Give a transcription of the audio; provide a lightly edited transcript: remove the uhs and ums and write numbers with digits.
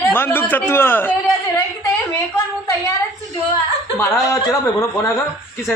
મન દુઃખ થતું હોય. જોઈ રહ્યા છે કે તમે મેં કોણ, હું તૈયાર જ છું જોવા. મારા ચેલા ભાઈ ફોન આવ્યો કે.